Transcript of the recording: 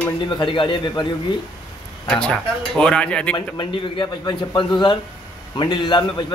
मंडी में खड़ी गाड़ी है व्यापारियों की। अच्छा, और आज अधिक मंडी बिक रही है 5500-5600 सर, मंडी नीलाम में 55।